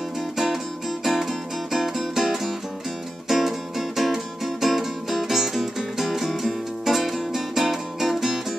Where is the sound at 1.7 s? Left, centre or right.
Centre.